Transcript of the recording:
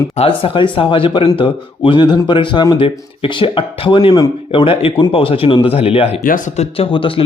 आज सकाळी 6 वाजेपर्यंत उजनी धरण परिसरामध्ये 158 mm एवढ्या एकूण पावसाची नोंद झालेली आहे. या सततच्या होत असलेल्या.